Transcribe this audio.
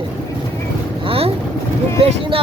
হ্যাঁ, খুব বেশি না।